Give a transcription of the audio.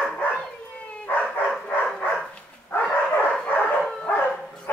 (no speech)